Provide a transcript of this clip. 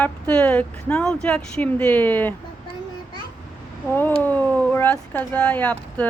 Çarptık. Ne olacak şimdi? Babana bak. Oo, Uras kaza yaptı.